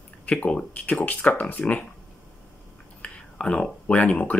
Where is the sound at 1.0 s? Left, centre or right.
Left.